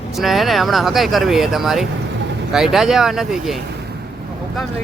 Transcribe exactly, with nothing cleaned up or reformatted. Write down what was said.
ને હે ને હમણાં હકાઈ કરવી છે તમારી, કાઢ્યા જેવા નથી ક્યાંય.